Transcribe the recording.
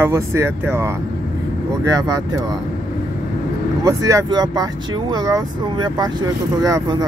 Pra você até lá. Vou gravar até lá. Você já viu a parte 1, agora vocês vão ver a parte 2 que eu tô gravando.